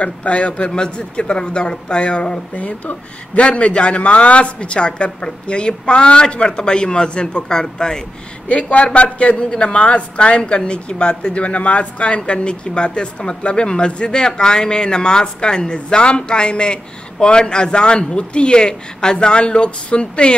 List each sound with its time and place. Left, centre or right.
0.0 s speech: left
2.5 s speech: left; by 8.0 s centre
8.5 s speech: left